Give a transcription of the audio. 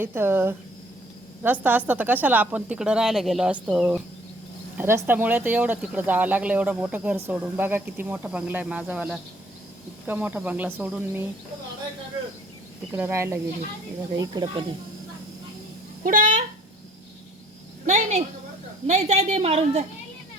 इथं रस्ता असता तर कशाला आपण तिकडं राहायला गेलो असतो. रस्त्यामुळे तर एवढं तिकडं जावं लागलं, एवढं मोठं घर सोडून. बघा किती मोठा बंगला आहे माझावाला. इतका मोठा बंगला सोडून मी तिकडं राहायला गेली. हे बघा, इकडं पण आहे. कुठं? नाही नाही नाही, जाय दे मारून जाय.